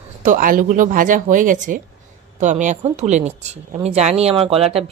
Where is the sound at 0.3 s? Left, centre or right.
Right.